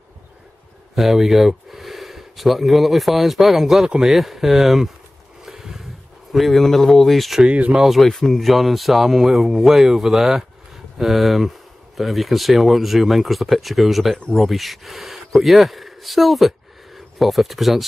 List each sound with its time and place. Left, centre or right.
0.9 s speech: centre
5.4 s a sound: centre
6.3 s speech: centre
7.4 s speech: centre
7.7 s a man's voice: centre